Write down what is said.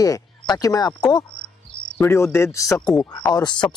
ताकि मैं आपको वीडियो दे सकूं। और सब।